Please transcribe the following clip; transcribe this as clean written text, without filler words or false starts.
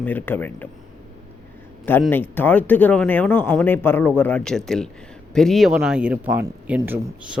இருக்க வேண்டும். தன்னை தாழ்த்துகிறவன் எவனோ அவனே பரலோக ராஜ்யத்தில் பெரியவனாய் இருப்பான் என்றும்.